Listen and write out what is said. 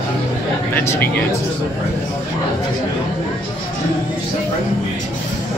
Mentioning it.